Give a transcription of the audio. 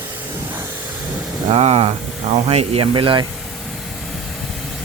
เอาให้เอี่ยมไปเลย